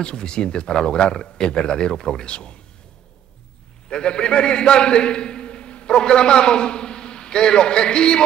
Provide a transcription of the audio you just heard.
Suficientes para lograr el verdadero progreso. Desde el primer instante proclamamos que el objetivo